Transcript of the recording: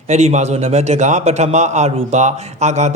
အဲ့ဒီမှာဆိုနံပါတ်1ကပထမအရူပအာကာသ။